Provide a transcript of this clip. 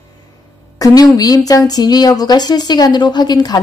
금융위임장 진위 여부가 실시간으로 확인